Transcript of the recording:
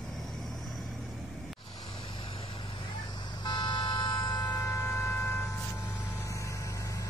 (no speech)